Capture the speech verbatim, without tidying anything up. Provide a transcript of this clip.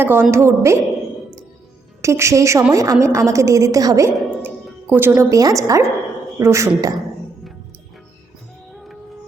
গন্ধ উঠবে, ঠিক সেই সময় আমি আমাকে দিয়ে দিতে হবে কুচনো পেঁয়াজ আর রসুনটা।